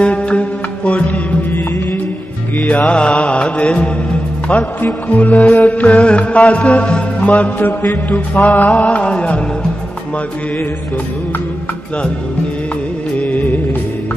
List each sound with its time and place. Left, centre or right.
0.0 s music: centre
1.5 s music: left
2.6 s music: centre
13.2 s music: left